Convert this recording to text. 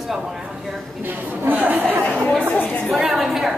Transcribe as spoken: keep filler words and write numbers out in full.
About Long Island hair, you know. Long Island hair.